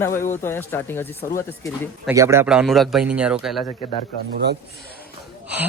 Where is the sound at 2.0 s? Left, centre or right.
Centre.